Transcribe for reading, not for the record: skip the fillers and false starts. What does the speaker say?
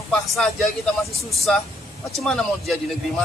Sampah saja kita masih susah, macam mana mau jadi negeri?